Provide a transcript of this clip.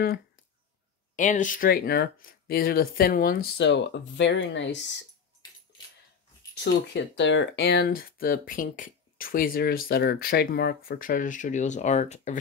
And a straightener. These are the thin ones, so a very nice toolkit there. And the pink tweezers that are trademarked for Treasure Studios art.